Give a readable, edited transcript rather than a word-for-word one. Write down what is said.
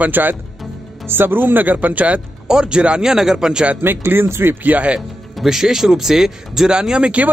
पंचायत, सबरूम नगर पंचायत और जिरानिया नगर पंचायत में clean sweep किया है। विशेष रूप से जिरानिया में केवल